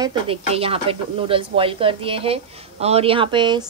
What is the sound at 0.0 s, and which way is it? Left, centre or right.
Speech, centre.